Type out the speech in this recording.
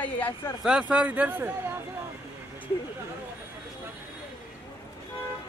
Sir sir इधर से।